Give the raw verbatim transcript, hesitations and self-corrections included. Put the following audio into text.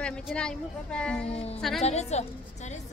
Bye bye. 잘했어. 잘했어.